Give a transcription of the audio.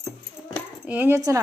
ఏం చేస్తున్నా?